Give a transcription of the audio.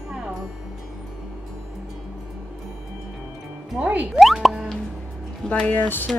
Wauw. Mooi. Bij